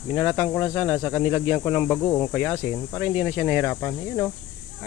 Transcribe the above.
Binalatan ko lang sana, saka nilagyan ko ng bagoong kaya asin para hindi na siya nahirapan. Ayan o.